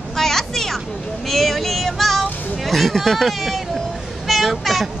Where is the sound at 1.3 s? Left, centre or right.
Centre.